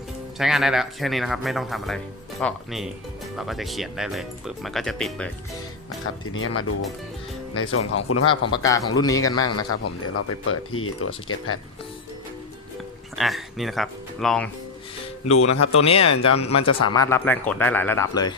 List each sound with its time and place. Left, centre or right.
0.3 s speech: centre
6.1 s speech: left
8.5 s speech: centre
9.4 s speech: left
13.1 s speech: centre
15.4 s speech: left
15.8 s speech: centre
16.0 s speech: left
16.3 s speech: left
16.9 s speech: centre